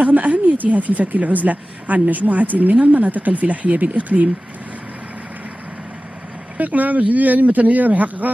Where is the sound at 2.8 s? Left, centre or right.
Right.